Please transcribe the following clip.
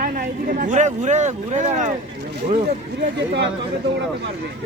ঘুরে ঘুরে ঘুরে দাঁড়াও, ঘুরে যেতে হয় তবে দৌড়াতে পারবে।